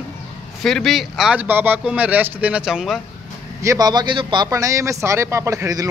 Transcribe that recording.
फिर भी आज बाबा को मैं रेस्ट देना चाहूँगा। ये बाबा के जो पापड़ हैं, ये मैं सारे पापड़ खरीद लूँ।